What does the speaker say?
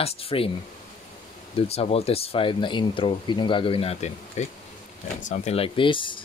Last frame dun sa Voltes 5 na intro, yun yung gagawin natin. Okay? Ayan, something like this.